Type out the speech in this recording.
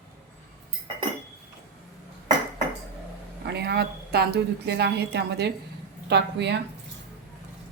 आणि हा तांदूळ धुतलेला आहे, त्यामध्ये टाकूया.